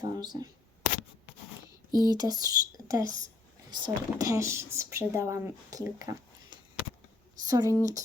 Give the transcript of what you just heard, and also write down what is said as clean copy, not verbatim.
I też, sorry, też sprzedałam kilka. Sorry, Niki.